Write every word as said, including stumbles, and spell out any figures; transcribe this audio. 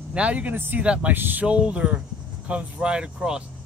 Now you're gonna see that my shoulder comes right across.